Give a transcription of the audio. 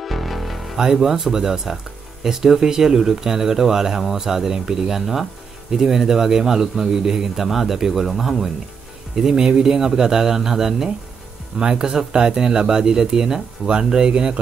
ආයුබෝවන්, සුබ දවසක්. SD Official YouTube channel එකට ඔයාලා හැමෝම සාදරයෙන් පිළිගන්නවා. ඉතින් වෙනද වගේම අලුත්ම වීඩියෝ එකකින් තමයි අද අපි ඔයගොල්ලෝව හමු වෙන්නේ. ඉතින් මේ වීඩියෝ එකෙන් අපි කතා කරන්න හදන්නේ Microsoft ආයතනයෙන් ලබා දීලා තියෙන OneDrive කියන.